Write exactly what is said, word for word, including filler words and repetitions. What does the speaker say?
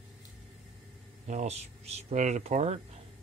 Now I'll spread it apart.